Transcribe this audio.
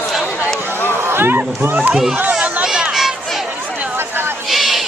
We got a flag, folks.